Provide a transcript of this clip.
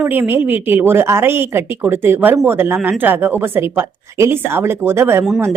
மேல் வீட்டில் ஒரு அறையை கட்டி கொடுத்து வரும்போதெல்லாம் நன்றாக உபசரிப்பாள். எலிசா அவளுக்கு உதவ முன்வந்த.